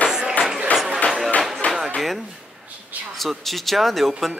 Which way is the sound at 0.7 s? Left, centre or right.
Left.